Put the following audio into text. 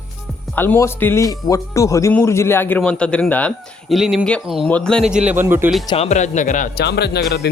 Almost ಇಲ್ಲಿ ಒಟ್ಟು 13 ಜಿಲ್ಲೆ ಆಗಿರುವಂಥದ್ರಿಂದ ಇಲ್ಲಿ ನಿಮಗೆ ಮೊದಲನೇ ಜಿಲ್ಲೆ ಬಂದ್ಬಿಟ್ಟು ಇಲ್ಲಿ ಚಾಮರಾಜನಗರ. ಚಾಮರಾಜನಗರದಿಂದ.